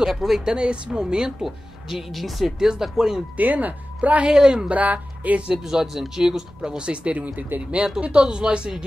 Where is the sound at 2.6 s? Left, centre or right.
Centre.